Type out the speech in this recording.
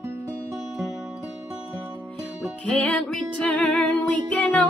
We can't return, we can